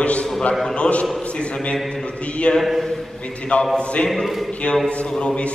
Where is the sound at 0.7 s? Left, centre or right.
Left.